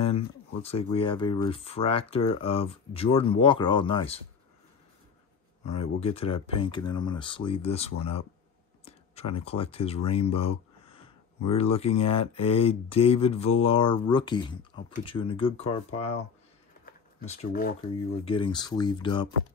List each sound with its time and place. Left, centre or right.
0.0 s speech: centre
5.7 s speech: centre
16.8 s a sound: centre
18.2 s speech: centre